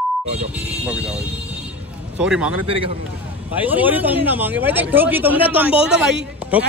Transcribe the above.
Sorry मांग ले तेरे कसम। भाई सॉरी तो हम ना मांगे भाई, देख ठोकी तुमने, तुम बोल दो भाई।